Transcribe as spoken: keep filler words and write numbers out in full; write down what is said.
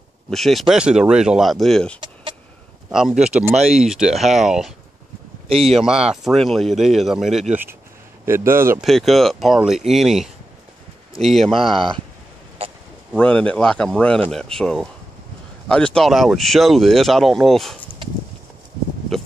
machine, especially the original like this. I'm just amazed at how E M I friendly it is. I mean, it just, it doesn't pick up hardly any E M I running it like I'm running it. So I just thought I would show this. I don't know if the